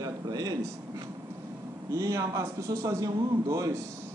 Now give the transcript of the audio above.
Para eles. E as pessoas faziam um, dois.